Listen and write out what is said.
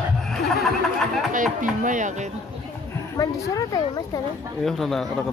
Kayak Bima ya kan. Mandi sore ta ya Mas Dana? Ya ora.